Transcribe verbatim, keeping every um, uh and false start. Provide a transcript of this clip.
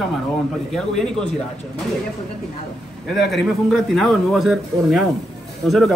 Camarón, para que quede algo bien y con sriracha. El fue gratinado. El de la Karime fue un gratinado, el mío va a ser horneado. Entonces lo que